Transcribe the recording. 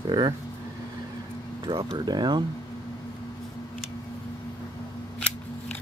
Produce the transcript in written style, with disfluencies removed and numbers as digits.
There. Drop her down.